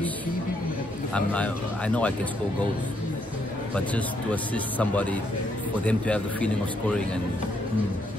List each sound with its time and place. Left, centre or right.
1.1 s speech: centre
3.7 s speech: centre